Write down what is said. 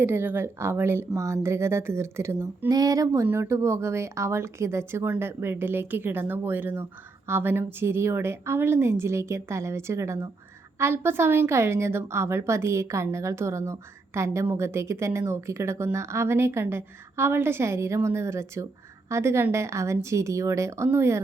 വിരലുകൾ അവളിൽ മാന്ത്രികത തീർത്തിരുന്നു. നേരം മുന്നോട്ടു പോകവേ അവൾ കിതച്ചുകൊണ്ട് ബെഡിലേക്ക് കിടന്നുപോയിരുന്നു. അവനും ചിരിയോടെ അവളുടെ നെഞ്ചിലേക്ക് തലവെച്ച് കിടന്നു. അല്പസമയം കഴിഞ്ഞതും അവൾ പതിയെ കണ്ണുകൾ തുറന്നു. തന്റെ മുഖത്തേക്ക് തന്നെ നോക്കിക്കിടക്കുന്ന അവനെ കണ്ട് അവളുടെ ശരീരമൊന്ന് വിറച്ചു. അത് കണ്ട് അവൻ ചിരിയോടെ ഒന്ന്.